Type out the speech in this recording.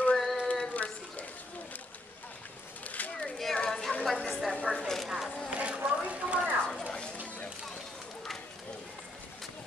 Where's CJ? Here he is. How could I miss that birthday hat? And Chloe, come on out.